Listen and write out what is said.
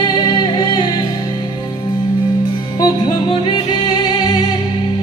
ও ভ্রমর রে।